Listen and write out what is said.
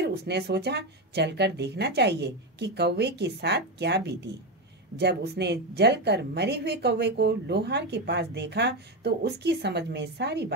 उसने सोचा, चलकर देखना चाहिए कि कौवे के साथ क्या बीती। जब उसने जलकर मरे हुए कौवे को लोहार के पास देखा तो उसकी समझ में सारी।